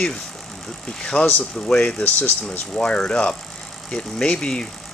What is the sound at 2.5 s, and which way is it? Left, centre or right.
Speech, left.